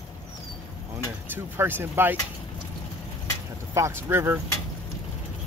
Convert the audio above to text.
On a two-person bike at the Fox River.